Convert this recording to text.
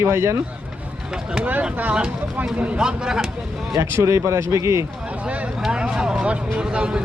ভাইজান 100-র এই পারে আসবে কি?